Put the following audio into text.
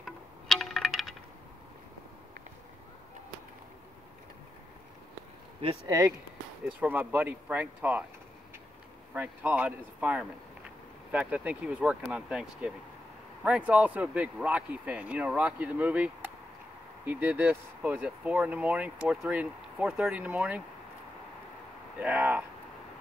This egg is for my buddy Frank Todd. Frank Todd is a fireman. In fact, I think he was working on Thanksgiving. Frank's also a big Rocky fan. You know Rocky the movie? He did this, what was it, 4 in the morning, 4:30 in the morning? Yeah.